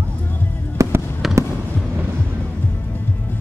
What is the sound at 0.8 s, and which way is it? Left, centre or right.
Fireworks, right.